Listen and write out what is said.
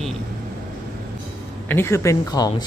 อันนี้คือเป็นของ